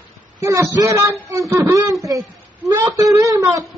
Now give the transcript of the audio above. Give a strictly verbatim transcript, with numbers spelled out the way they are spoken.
Que los llevan en sus vientres. No queremos.